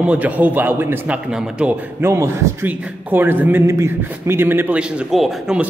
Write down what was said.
No more Jehovah Witness knocking on my door. No more street corners and media manipulations of gore. No more.